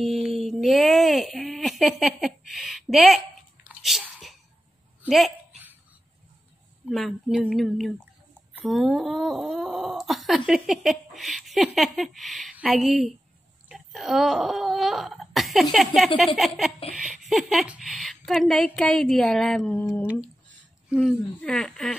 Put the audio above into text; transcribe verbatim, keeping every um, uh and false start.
Dek. Dek. Dek. Mam, nyum nyum nyum. Oh. Lagi. Oh. Pandai kai dia lah. Hmm. Ah, ah.